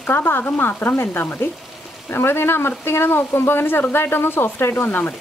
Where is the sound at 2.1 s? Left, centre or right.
Left.